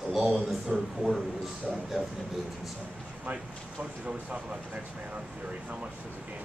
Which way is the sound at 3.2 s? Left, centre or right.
Right.